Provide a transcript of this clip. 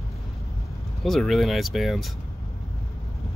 Those are really nice bands.